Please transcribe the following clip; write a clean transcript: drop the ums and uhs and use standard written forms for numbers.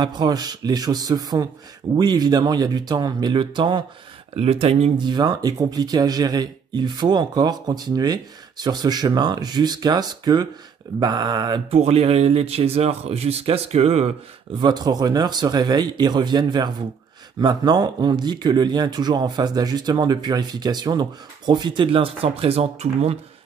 Approche, les choses se font. Oui, évidemment, il y a du temps, mais le temps, le timing divin est compliqué à gérer. Il faut encore continuer sur ce chemin jusqu'à ce que, pour les chasers, jusqu'à ce que votre runner se réveille et revienne vers vous. Maintenant, on dit que le lien est toujours en phase d'ajustement, de purification, donc profitez de l'instant présent, tout le monde.